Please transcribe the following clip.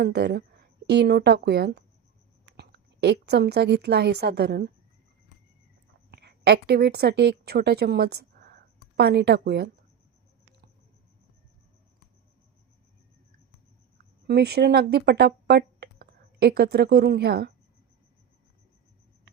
नंतर इनो टाकूयात. 1 चमचा घेतला आहे साधारण. ॲक्टिवेटसाठी 1 छोटा चम्मच पाणी टाकूयात. मिश्रण अगदी पटापट एकत्र करून घ्या.